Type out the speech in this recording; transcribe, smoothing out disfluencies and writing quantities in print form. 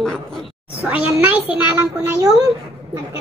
Natin. So, ayan na, isinalang ko na yung